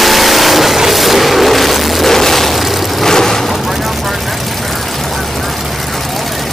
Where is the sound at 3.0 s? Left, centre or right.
Centre.